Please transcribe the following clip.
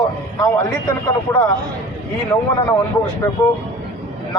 ನಾವು ಅಲ್ಲಿ ತನಕನೂ ಕೂಡ ಈ ನೋವನ್ನು ನಾವು ಅನುಭವಿಸ್ಬೇಕು.